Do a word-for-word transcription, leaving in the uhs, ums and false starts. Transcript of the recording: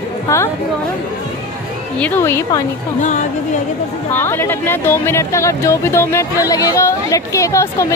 हाँ ये तो वही है पानी का ना, आगे भी आगे तो। हाँ लटकना है दो मिनट तक, और जो भी दो मिनट लगेगा लटकेगा उसको।